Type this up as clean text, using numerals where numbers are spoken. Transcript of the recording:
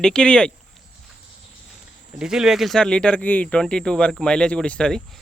Dicky. Diesel vehicle sir, లీటర్కి 22 వరకు mileage కూడా ఇస్తుంది.